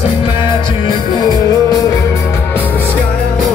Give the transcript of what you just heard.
Magic word. The sky.